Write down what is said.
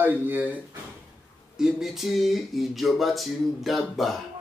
Ìyẹn ibi tí ìjọba ti ń dàgbà.